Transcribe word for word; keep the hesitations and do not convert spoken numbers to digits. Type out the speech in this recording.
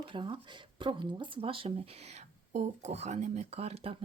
Прогноз вашими о, коханими картами.